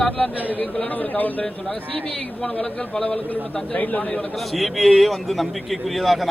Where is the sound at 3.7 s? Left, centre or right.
Left.